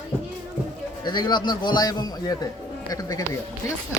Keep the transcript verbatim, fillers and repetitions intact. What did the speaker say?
এই যেগুলো আপনার গলায় এবং ইয়েতে একটা দেখে দিই, ঠিক আছে?